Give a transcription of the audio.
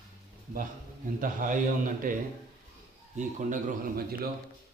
బా ఎంత హాయిగా ఉందంటే ఈ కొండ గృహాల మధ్యలో.